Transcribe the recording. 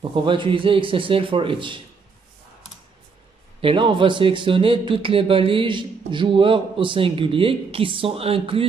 Donc on va utiliser XSL for each. Et là, on va sélectionner toutes les balises joueurs au singulier qui sont incluses.